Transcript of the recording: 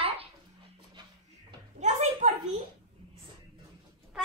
Yo soy por ti.